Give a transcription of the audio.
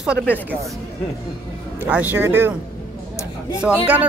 For the biscuits. I sure do. So I'm gonna